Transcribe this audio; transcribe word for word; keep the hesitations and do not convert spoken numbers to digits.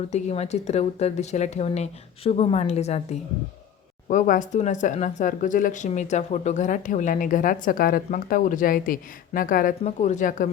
मूर्ती किंवा चित्र उत्तर दिशेला ठेवणे शुभ मानले जाते. व वास्तुनुसार गजलक्ष्मीचा फोटो घरात ठेवल्याने घरात सकारात्मकता ऊर्जा येते, नकारात्मक ऊर्जा कमी.